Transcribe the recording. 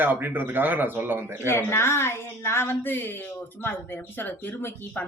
அப்படின்றதுக்காக நான் சொல்ல வந்தேன். இல்ல, நான் வந்து சும்மா எப்படி சொல்றது, பெருமைக்கு.